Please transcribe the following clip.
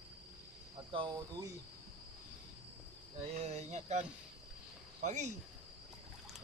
Atau duri. Saya ingatkan pari.